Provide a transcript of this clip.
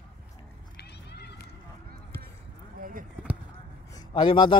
Алимардан.